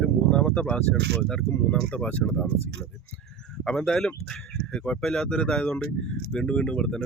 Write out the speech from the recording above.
മൂന്നാമത്തെ പ്രാവശ്യമാണ് ഇപ്പോൾ ഇതടക്കം മൂന്നാമത്തെ പ്രാവശ്യമാണ് താമസിക്കുന്നത്. അപ്പോൾ എന്തായാലും കുഴപ്പമില്ലാത്തൊരിതായതുകൊണ്ട് വീണ്ടും വീണ്ടും ഇവിടെ തന്നെ.